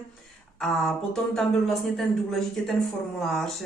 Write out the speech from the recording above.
A potom tam byl vlastně ten důležitý ten formulář.